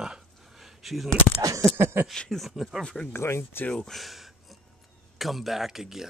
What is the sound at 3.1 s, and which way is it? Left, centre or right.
Speech, left.